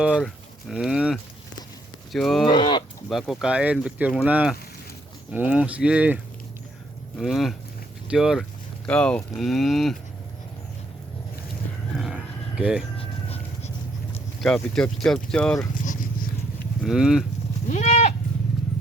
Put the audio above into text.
Picture. Bako kain, picture muna. Oh, sige. Picture. Ikaw. Okay. Ikaw, picture, picture, picture.